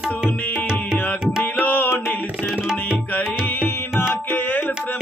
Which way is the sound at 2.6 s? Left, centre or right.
Centre.